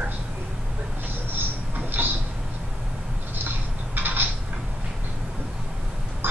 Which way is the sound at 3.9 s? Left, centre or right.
Right.